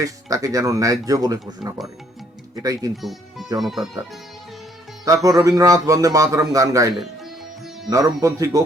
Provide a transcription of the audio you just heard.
তাকে যেন ন্যায্য বলে ঘোষণা করে, এটাই কিন্তু জনতার দাবি। তারপর রবীন্দ্রনাথ বন্দে মাতরম গান গাইলেন। নরমপন্থী।